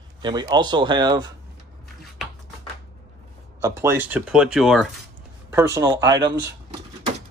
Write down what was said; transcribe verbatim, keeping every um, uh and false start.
And we also have a place to put your personal items.